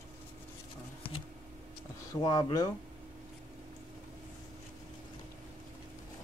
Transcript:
A Swablu.